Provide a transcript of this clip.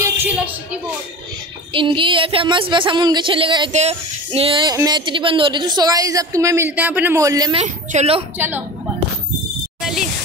अच्छी लस्सी थी बहुत। इनकी ये फेमस, बस हम उनके चले गए थे, मैत्री बंद हो रही थी। सो गाइस अब तुम्हें मिलते हैं अपने मोहल्ले में। चलो चलो।